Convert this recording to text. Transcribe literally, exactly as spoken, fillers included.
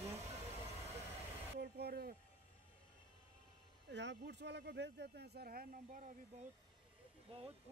Toll पर यहाँ goods वाला को भेज देते हैं सर, है नंबर अभी बहुत बहुत।